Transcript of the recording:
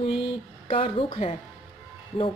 सुई का रुख है।